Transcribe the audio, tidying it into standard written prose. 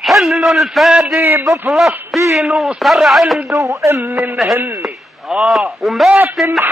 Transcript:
حملوا الفادي بفلسطين وصار عنده ام مهمة. ومات.